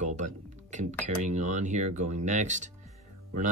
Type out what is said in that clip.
But carrying on here, going next. We're not.